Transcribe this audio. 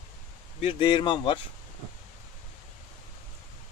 Bir değirmen var.